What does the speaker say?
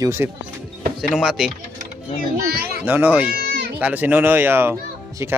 Joseph. Sinong mati? Nonoy. Talo si Nonoy, oh. Si.